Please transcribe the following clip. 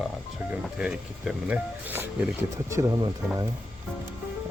적용이 되어 있기 때문에 이렇게 터치를 하면 되나요?